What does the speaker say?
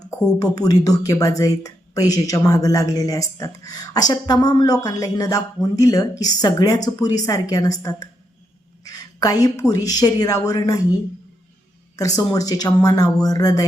खूप पुरी धोकेबाज आहेत, पैशाच्या मागं लागलेल्या असतात. अशा तमाम लोकांना हिनं दाखवून दिलं की सगळ्याच पुरी सारख्या नसतात. काही पुरी शरीरावर नाही तर समोरच्याच्या मनावर, हृदय.